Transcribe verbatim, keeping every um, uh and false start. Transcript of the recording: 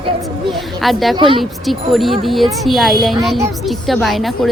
আর দেখো লিপস্টিক পরিয়ে দিয়েছি, আইলাইনার লিপস্টিকটা বায়না করে।